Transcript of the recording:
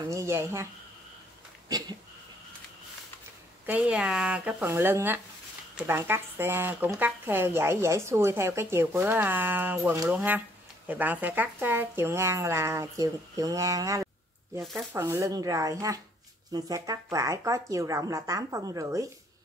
Như vậy ha. Cái phần lưng á thì bạn cắt cũng cắt theo dãy xuôi theo cái chiều của quần luôn ha. Thì bạn sẽ cắt chiều ngang là chiều ngang á. Giờ các phần lưng rời ha, mình sẽ cắt vải có chiều rộng là 8,5 phân.